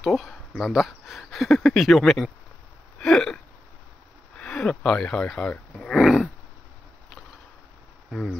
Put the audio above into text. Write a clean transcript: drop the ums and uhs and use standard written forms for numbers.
と、なんだ読めん。はいはいはい。うん。